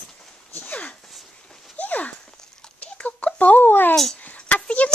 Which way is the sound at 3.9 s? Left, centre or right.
Centre.